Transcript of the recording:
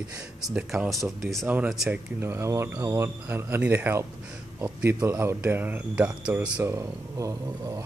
the cause of this. I want to check, you know, I need the help of people out there, doctors or